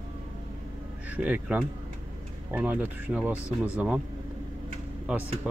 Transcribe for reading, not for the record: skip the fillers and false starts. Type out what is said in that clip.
Şu ekran, onayla tuşuna bastığımız zaman lastik.